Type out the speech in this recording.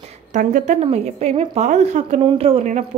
தங்கத்தை நம்ம எப்பயுமே பாதுகாக்கணுன்ற ஒரு நினப்பு.